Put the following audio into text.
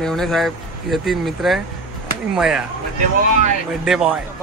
मेवणे साहेब, यतीन मित्र आहे आणि मया बर्थडे बॉय.